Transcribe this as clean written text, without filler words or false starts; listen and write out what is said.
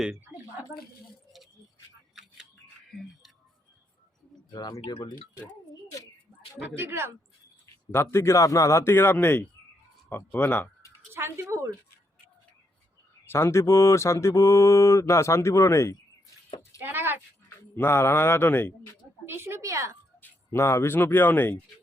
এবার আমি যে বলি। ধাত্রীগ্রাম। ধাত্রীগ্রাম না, ধাত্রীগ্রাম নেই, হবে না। শান্তিপুর। শান্তিপুর, শান্তিপুর না, শান্তিপুরও নেই। রানাঘাট। না, রানাঘাটও নেই। বিষ্ণুপ্রিয়া। না, বিষ্ণুপ্রিয়াও নেই।